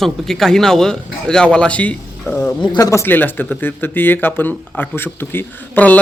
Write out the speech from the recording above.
सांगतो की काही नावं गावाला अशी मुखात बसलेली असतात, तर ती एक आपण आठवू शकतो की प्रल्हाद.